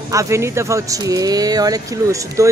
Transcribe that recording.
Avenida Vautier, olha que luxo,